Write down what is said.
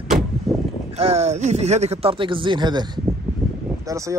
هذه في هذيك الطرطيق الزين هذاك. دار.